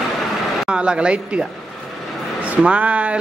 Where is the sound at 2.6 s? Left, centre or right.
Centre.